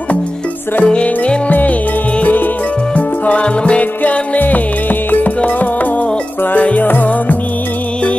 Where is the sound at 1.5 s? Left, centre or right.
Left.